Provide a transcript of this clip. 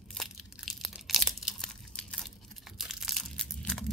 (no speech)